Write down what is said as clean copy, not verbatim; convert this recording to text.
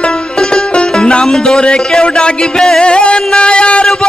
নাম ধরে কেউ ডাকবে না আর।